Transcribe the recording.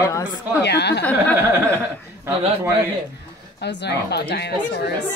Yeah. No, not him. I was learning about dinosaurs.